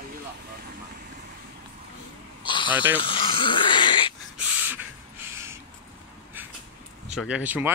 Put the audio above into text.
А это... Чувак, я хочу.